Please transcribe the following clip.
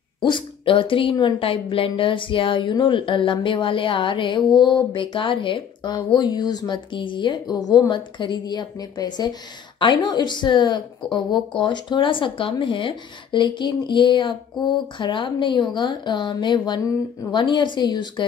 उस 3 in 1 type blenders या लंबे वाले आ रहे हैं, वो बेकार है, वो यूज़ मत कीजिए, वो मत खरीदिए अपने पैसे। I know it's वो कॉस्ट थोड़ा सा कम है, लेकिन ये आपको ख़राब नहीं होगा। मैं वन ईयर से यूज़ कर।